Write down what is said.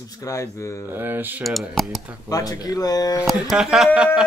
Subscribe, Share i tako Bače dalje. Kile.